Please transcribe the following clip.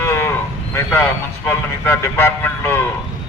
మిగతా మున్సిపల్ మిగతా డిపార్ట్మెంట్లు.